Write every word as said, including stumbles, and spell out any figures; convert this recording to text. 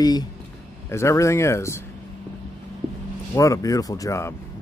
As everything is. What a beautiful job.